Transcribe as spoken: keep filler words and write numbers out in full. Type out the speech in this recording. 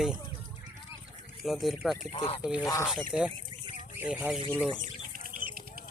এই নদীর প্রাকৃতিক পরিবেশের সাথে এই হাঁসগুলো।